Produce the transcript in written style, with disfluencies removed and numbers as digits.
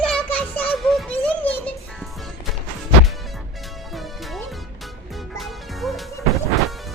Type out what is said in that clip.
Arkadaşlar, bu benim yeni. Ben bu.